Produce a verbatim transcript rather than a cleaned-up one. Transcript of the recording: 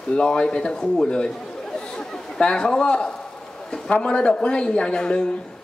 ลอยไปทั้งคู่เลย แต่เขาก็ ทำมรดกไว้ให้อยู่อย่างอย่างหนึ่ง